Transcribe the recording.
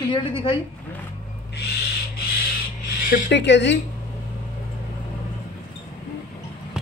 Clearly दिखाई। 50 kg।